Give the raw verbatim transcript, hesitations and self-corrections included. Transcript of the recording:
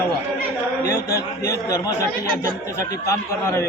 देव देव धर्मासाठी, या जनतेसाठी काम करणारा.